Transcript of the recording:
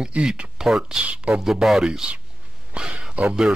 Eat parts of the bodies of their